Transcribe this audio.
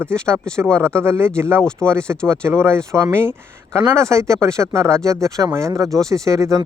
ಪ್ರತಿಷ್ಠಾಪಿಸಿರುವ ರಥದಲ್ಲಿ ಜಿಲ್ಲಾ ಉಸ್ತುವಾರಿ ಸಚಿವ ಚಲುವರಾಯಸ್ವಾಮಿ, ಕನ್ನಡ ಸಾಹಿತ್ಯ ಪರಿಷತ್ನ ರಾಜ್ಯಾಧ್ಯಕ್ಷ ಮಹೇಂದ್ರ ಜೋಶಿ ಸೇರಿದಂತೆ.